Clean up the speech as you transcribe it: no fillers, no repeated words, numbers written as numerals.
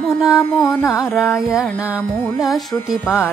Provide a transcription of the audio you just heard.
ನಮೋ ನಾರಾಯಣ ಮೂಲ ಶ್ರುತಿ.